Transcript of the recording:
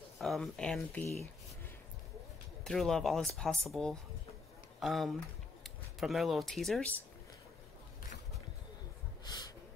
And the Through Love All Is Possible from their little teasers.